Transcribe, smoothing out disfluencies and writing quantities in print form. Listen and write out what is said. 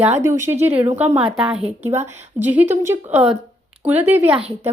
या दिवशी जी रेणुका माता आहे किंवा जीही तुमची कुलदेवी आहे त्या.